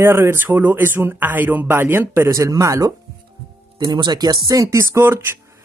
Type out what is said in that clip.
La Reverse Holo es un Iron Valiant, pero es el malo. Tenemos aquí a Centiskorch.